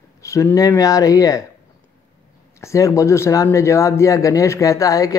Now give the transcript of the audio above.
सुनने में आ रही है। शेख बदरुस्सलाम ने जवाब दिया, गणेश कहता है कि।